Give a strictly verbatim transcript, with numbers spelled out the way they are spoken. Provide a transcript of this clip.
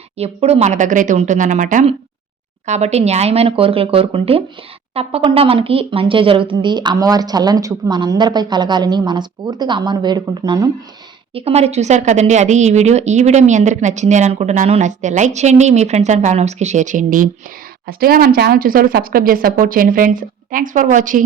ఎప్పుడు మన దగ్గర అయితే ఉంటుందన్నమాట. కాబట్టి న్యాయమైన కోరికలు కోరుకుంటే తప్పకుండా మనకి మంచిగా జరుగుతుంది. అమ్మవారి చల్లని చూపు మనందరిపై కలగాలని మనస్ఫూర్తిగా అమ్మను వేడుకుంటున్నాను. ఇక మరి చూసారు కదండి, అది ఈ వీడియో. ఈ వీడియో మీ అందరికి నచ్చింది అని అనుకుంటున్నాను. నచ్చితే లైక్ చేయండి, మీ friends and family మెంబర్స్కి షేర్ చేయండి. ఫస్ట్గా మన ఛానల్ చూసారు సబ్స్క్రైబ్ చేసి సపోర్ట్ చేయండి friends. Thanks for watching.